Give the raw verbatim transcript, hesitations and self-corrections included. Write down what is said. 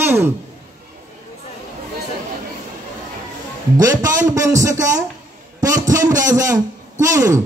हुन्? गोपाल वंशका प्रथम राजा को हुन्?